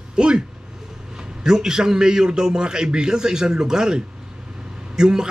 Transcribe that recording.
Uy! Yung isang mayor daw, mga kaibigan, sa isang lugar eh. Yung